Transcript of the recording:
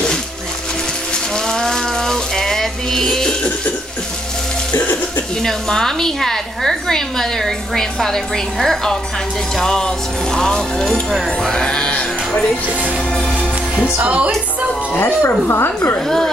Oh, Evie. You know, Mommy had her grandmother and grandfather bring her all kinds of dolls from all over. Wow. What is it? Oh, it's so cute. That's from Hungary.